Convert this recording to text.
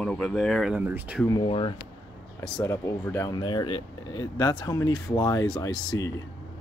One over there, and then there's two more I set up over down there. That's how many flies I see.